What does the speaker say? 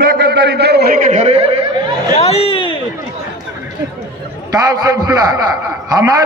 का दरिद्र वही के घरे ताव से बोला हमारे।